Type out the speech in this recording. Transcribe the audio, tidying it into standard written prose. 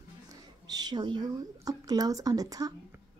Show you up close on the top.